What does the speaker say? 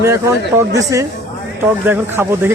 আমি এখন টক দিছি, টক দিয়ে এখন খাবো, দেখি।